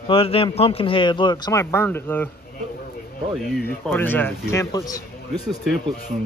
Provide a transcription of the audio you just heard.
Oh, the damn pumpkin head. Look, somebody burned it though. Probably you. You probably What is that? Templates? This is templates from